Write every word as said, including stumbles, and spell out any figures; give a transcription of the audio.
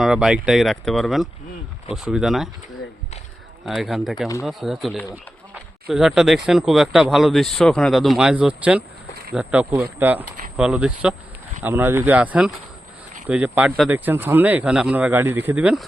আপনারা বাইকটাই রাখতে পারবেন, অসুবিধা নাই। আর এখান থেকে আপনারা সোজা চলে যাবেন। তো এই ধারটা দেখছেন, খুব একটা ভালো দৃশ্য। ওখানে দাদু মাছ ধরছেন, ধারটা খুব একটা ভালো দৃশ্য। আপনারা যদি আসেন তো এই যে পাড়টা দেখছেন সামনে, এখানে আপনারা গাড়ি রেখে দিবেন।